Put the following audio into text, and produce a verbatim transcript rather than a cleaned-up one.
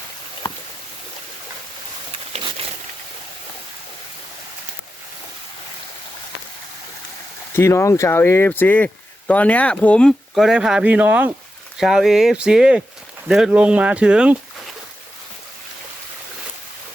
พี่น้องชาว เอ เอฟ ซี ตอนเนี้ยผมก็ได้พาพี่น้องชาว เอ เอฟ ซี เดินลงมาถึง